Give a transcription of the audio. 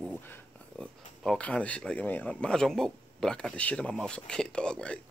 All kind of shit. Like, I mean, mind you, I'm woke, but I got the shit in my mouth, so I can't talk, right?